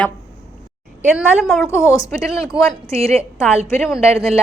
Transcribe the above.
എന്നാലും അവൾക്ക് ഹോസ്പിറ്റലിൽ നിൽക്കുവാൻ തീരെ താല്പര്യമുണ്ടായിരുന്നില്ല.